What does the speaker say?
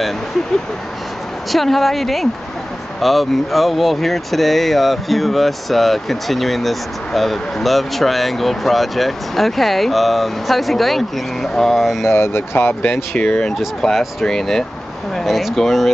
Sean, how are you doing? Oh, well, here today, a few of us continuing this love triangle project. Okay. How's it going? Working on the cob bench here and just plastering it. Right. And it's going really